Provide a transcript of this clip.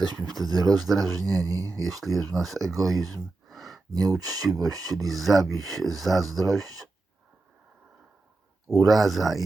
Jesteśmy wtedy rozdrażnieni, jeśli jest w nas egoizm, nieuczciwość, czyli zawiść, zazdrość, uraza i